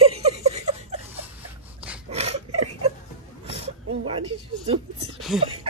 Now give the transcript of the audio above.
Why did you do it?